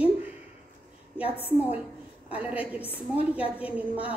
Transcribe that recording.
יד שמאל על רגל שמאל, יד ימין מעל.